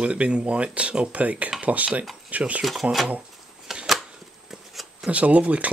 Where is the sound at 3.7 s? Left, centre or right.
Centre.